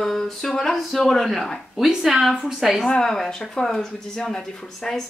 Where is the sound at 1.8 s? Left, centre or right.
Centre.